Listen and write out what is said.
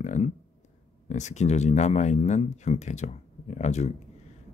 스킨 조직이 남아있는 형태죠. 아주.